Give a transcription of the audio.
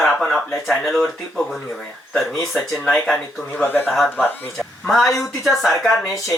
आपण आपल्या चॅनलवरती बघून घेऊया. तर मी सचिन नाईक आणि तुम्ही बघत आहात बातमीच्या. महायुतीच्या सरकारने.